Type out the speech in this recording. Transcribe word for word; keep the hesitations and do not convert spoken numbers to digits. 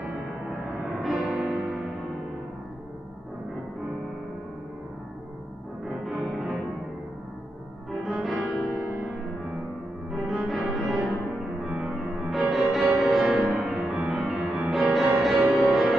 (no speech)